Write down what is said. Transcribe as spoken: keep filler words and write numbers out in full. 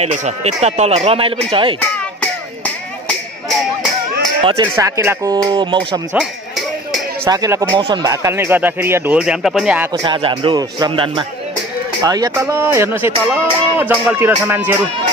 रमाइलो छ, यता तल रमाइलो पनि छ है। अचेल साकेलाको मौसम छ, साकेलाको मौसम भएको कारणले गर्दाखेरि यहाँ ढोल झ्याम्टा पनि आएको छ आज हाम्रो श्रमदानमा। यहाँ तल हेर्नुहोस् है, तल जङ्गलतिर छ मान्छेहरू।